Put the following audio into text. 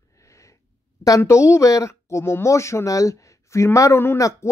Tanto Uber como Motional firmaron un